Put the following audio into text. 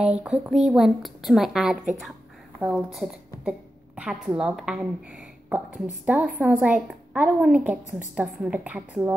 I quickly went to my Advital, well, to the catalog and got some stuff. And I was like, I don't want to get some stuff from the catalog.